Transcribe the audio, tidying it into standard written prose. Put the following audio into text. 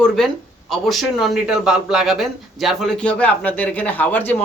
করবেন অবশ্যই নন নিটাল বাল্ব লাগাবেন, যার ফলে কি হবে, আপনাদের এখানে হাওয়ার যে